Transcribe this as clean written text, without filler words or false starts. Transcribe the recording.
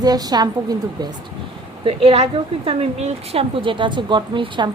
Shampoo কিন্তু best. তো এর আগেও কিন্তু আমি মিল্ক শ্যাম্পু যেটা আছে, goat milk shampoo.